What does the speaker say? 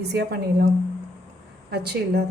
ஈஸியாக பண்ணிடலாம், அச்சு இல்லாத.